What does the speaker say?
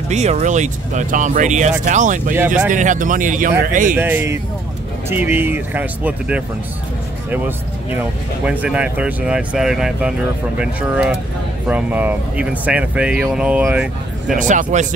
Be a really Tom Brady-esque talent, but you just didn't have the money at a younger age. Back in the day, TV kind of split the difference. It was, you know, Wednesday night, Thursday night, Saturday night Thunder from Ventura, from even Santa Fe, Illinois. Then Southwest.